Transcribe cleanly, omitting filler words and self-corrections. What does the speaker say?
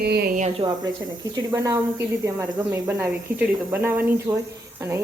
અહીંયા જો આપણે છે ને ખીચડી બનાવવા મૂકી દીધી. અમારે ગમે એ બનાવી, ખીચડી તો બનાવવાની જ હોય. અને.